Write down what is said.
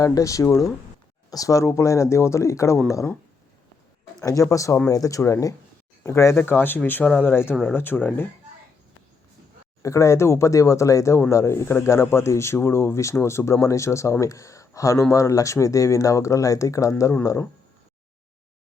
అంటే శివుడు స్వరూపులైన దేవతలు ఇక్కడ ఉన్నారు. అయ్యప్ప స్వామిని అయితే చూడండి. ఇక్కడైతే కాశీ విశ్వనాథుడు అయితే ఉన్నాడు చూడండి. ఇక్కడ అయితే ఉపదేవతలు అయితే ఉన్నారు. ఇక్కడ గణపతి, శివుడు, విష్ణువు, సుబ్రహ్మణ్యేశ్వర స్వామి, హనుమాన్, లక్ష్మీదేవి, నవగ్రహాలు అయితే ఇక్కడ అందరూ ఉన్నారు.